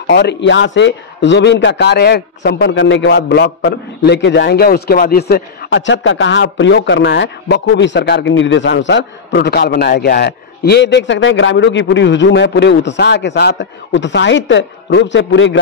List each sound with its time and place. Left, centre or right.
0.1 s a man's voice: left